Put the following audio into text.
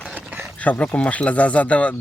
সব রকম মশলা যা যা দেওয়া।